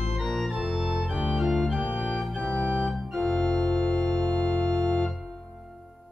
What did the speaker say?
(no speech)